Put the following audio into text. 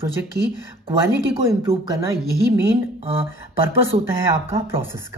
Project की quality को improve करना, यही मेन पर्पस होता है आपका प्रोसेस का।